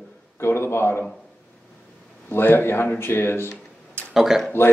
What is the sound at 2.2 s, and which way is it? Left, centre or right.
Speech, left.